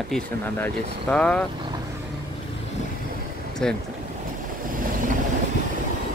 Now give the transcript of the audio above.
Написано даже спа центр.